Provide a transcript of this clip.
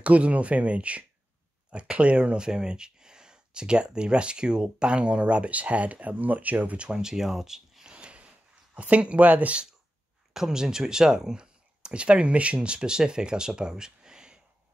Good enough image, a clear enough image to get the reticule bang on a rabbit's head at much over 20 yards. I think where this comes into its own, it's very mission specific, I suppose.